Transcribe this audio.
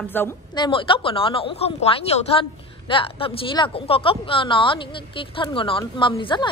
Giống nên mỗi cốc của nó cũng không quá nhiều thân. Đấy ạ, thậm chí là cũng có cốc nó những cái thân của nó mầm thì rất là